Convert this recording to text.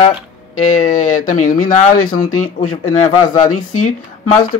é também iluminado, isso não é vazado em si, mas